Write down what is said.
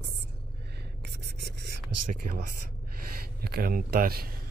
Кс-кс-кс-кс. Бачите, який глаз. Як янтарь.